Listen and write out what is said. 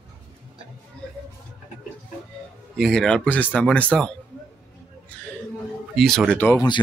Y en general pues está en buen estado. Y sobre todo funciona.